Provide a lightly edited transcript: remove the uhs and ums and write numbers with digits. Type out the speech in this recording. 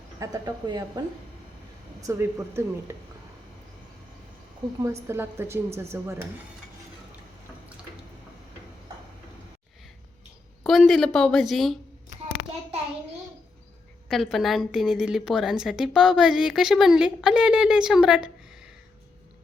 आता टाकूया आपण चवीपुरतं मीठ. खूप मस्त लागतं चिंचेचं वरण. कोण दिलं पावभाजी? कल्पना आंटीने दिली पोरांसाठी पावभाजी. कशी बनली? आले आले आले सम्राट.